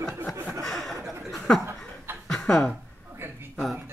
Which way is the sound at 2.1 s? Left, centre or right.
Right.